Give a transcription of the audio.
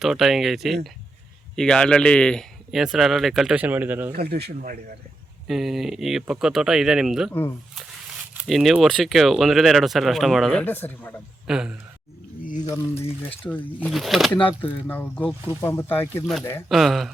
ತೋಟ ಹೆಂಗೈತಿ? ಈಗ ಆಲ್ರೆಡಿ ಏನು sir, already cultivation ಮಾಡಿದ್ದಾರೆ ಅವರು? ಕಲ್ಟಿವೇಶನ್ ಮಾಡಿದ್ದಾರೆ. ಈಗ ಪಕ್ಕ ತೋಟ ಇದೆ ನಿಮ್ಮದು? ಹ್ಞೂ. ಈಗ ನೀವು ವರ್ಷಕ್ಕೆ ಒಂದರಿಂದ ಎರಡು ಸಲ ಅಷ್ಟ ಮಾಡೋದು? ಎರಡೇ ಸರಿ ಮಾಡೋದು. ಈಗ ಎಷ್ಟು, ಈಗ 20 ದಿನ ಆಯ್ತು ನಾವು ಗೋ ಕೃಪಾಮೃತ ಹಾಕಿದ್ಮೇಲೆ.